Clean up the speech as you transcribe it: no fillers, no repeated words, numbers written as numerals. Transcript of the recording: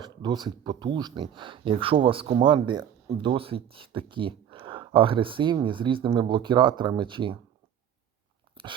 Досить потужний. Якщо у вас команди досить такі агресивні, з різними блокіраторами чи